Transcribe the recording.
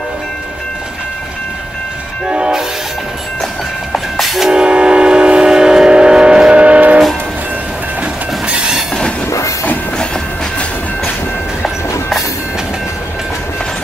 (no speech)